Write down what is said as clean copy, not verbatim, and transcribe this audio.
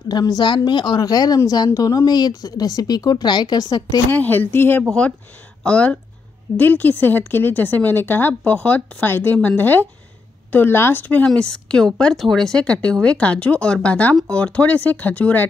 रमज़ान में और गैर रमज़ान दोनों में ये रेसिपी को ट्राई कर सकते हैं। हेल्दी है बहुत और दिल की सेहत के लिए जैसे मैंने कहा बहुत फ़ायदेमंद है। तो लास्ट में हम इसके ऊपर थोड़े से कटे हुए काजू और बादाम और थोड़े से खजूर ऐड।